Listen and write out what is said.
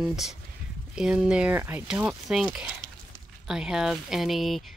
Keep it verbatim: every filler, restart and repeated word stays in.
In there, I don't think I have any.